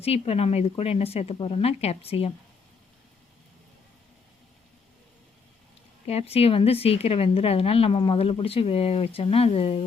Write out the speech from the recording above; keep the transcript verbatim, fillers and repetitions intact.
இப்போ நம்ம இது கூட என்ன சேர்த்த போகிறோம்னா கேப்சிகம். கேப்சிகம் வந்து சீக்கிரம் வெந்துடும். அதனால் நம்ம முதல்ல பிடிச்சி வேக வச்சோம்னா அது.